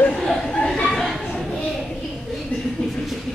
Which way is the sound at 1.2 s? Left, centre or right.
Centre.